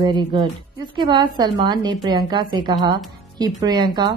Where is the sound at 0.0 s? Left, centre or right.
Centre.